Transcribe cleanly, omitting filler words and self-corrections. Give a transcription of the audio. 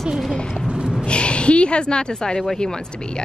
He has not decided what he wants to be yet.